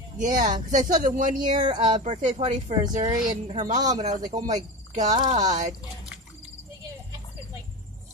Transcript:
Yeah, because I saw the 1 year birthday party for Zuri and her mom, and I was like, oh my god. Yeah. They get expert, like.